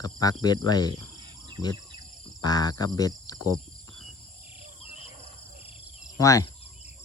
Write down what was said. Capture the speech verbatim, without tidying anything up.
กับปักเบ็ดไว้ เบ็ด ปลากับเบ็ดกบ ห้วย